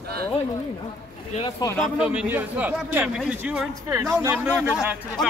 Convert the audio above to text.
Filming you now. Yeah, that's fine. I'm filming you as well. Yeah, because you were interfering. No, I'm then moving her to the back.